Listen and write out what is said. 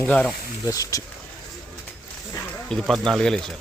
బంగారం బెస్ట్. ఇది 14,000 వేశారు.